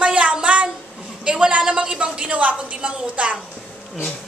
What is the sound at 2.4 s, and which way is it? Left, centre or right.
A woman's voice, right.